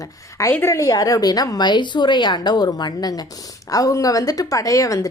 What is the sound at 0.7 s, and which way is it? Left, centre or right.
A woman's voice, left.